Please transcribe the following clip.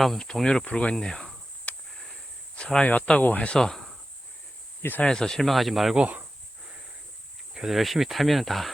동료를 부르고 있네요. 사람이 왔다고 해서 이 산에서 실망하지 말고 그래도 열심히 타면 다.